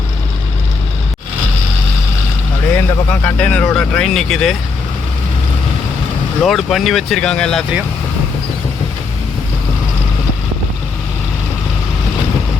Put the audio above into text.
அப்படியே இந்த பக்கம் கண்டெய்னரோட ட்ரெயின் நிற்கிது. லோடு பண்ணி வச்சுருக்காங்க எல்லாத்தையும்.